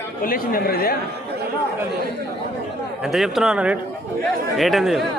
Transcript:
Pollution number ఇది. ఎంత చెప్తున్నావు అన్న రేట్? రేట్ ఎంత?